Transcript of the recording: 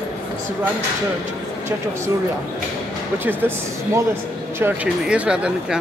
Syrianic Church, Church of Syria, which is the smallest church in Israel, and you can